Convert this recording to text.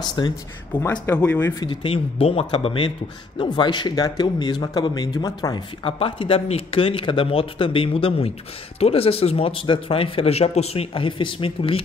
Bastante. Por mais que a Royal Enfield tenha um bom acabamento, não vai chegar a ter o mesmo acabamento de uma Triumph. A parte da mecânica da moto também muda muito. Todas essas motos da Triumph, elas já possuem arrefecimento líquido.